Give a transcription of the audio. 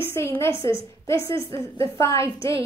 Seen this as this is the 5D.